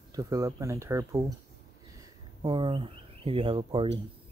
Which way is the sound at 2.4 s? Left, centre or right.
Centre.